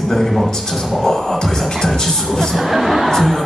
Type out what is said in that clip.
이게 막 지쳐서 막 더 이상 기타를 칠 수가 없어. 소리가.